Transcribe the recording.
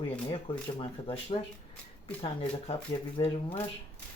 Bu yemeğe koyacağım arkadaşlar. Bir tane de kapya biberim var.